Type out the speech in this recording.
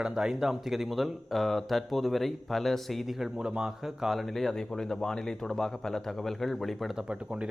கடந்த 5ஆம் தேதி முதல் தற்போது வரை பல செய்திகள் மூலமாக காலநிலை, அதேபோல இந்த வானிலை தொடர்பாக பல தகவல்கள் வெளிப்படுத்தப்பட்டுக் கொண்டிருக்கின்றன.